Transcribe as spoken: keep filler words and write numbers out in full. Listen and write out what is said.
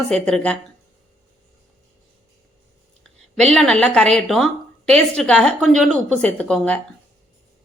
சேர்த்துருக்கேன். வெல்லம் நல்லா கரையட்டும். டேஸ்ட்டுக்காக கொஞ்சோண்டு உப்பு சேர்த்துக்கோங்க.